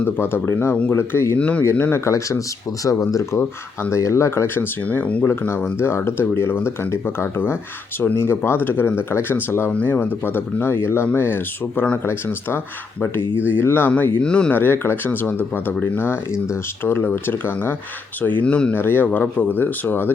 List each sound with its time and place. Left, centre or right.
0.0 s speech: left
1.4 s speech: centre
1.9 s speech: left
5.2 s speech: left
13.5 s speech: left
14.2 s speech: centre
14.5 s speech: left
18.4 s speech: centre
18.7 s speech: left